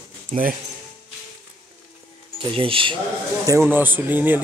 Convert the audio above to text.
Né? Que a gente tem o nosso line ali.